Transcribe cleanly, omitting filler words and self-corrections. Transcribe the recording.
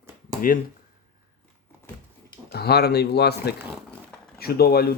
Він гарний власник, чудова людина.